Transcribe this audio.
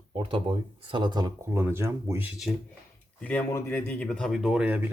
Orta boy salatalık kullanacağım bu iş için. Dileyen bunu dilediği gibi tabii doğrayabilir.